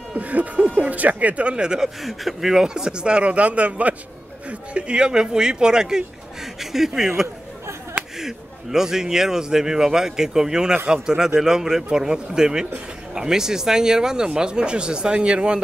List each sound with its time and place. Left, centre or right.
0.1 s speech: right
2.0 s speech: centre
7.9 s speech: centre